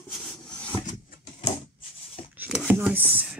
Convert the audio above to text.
She gets a nice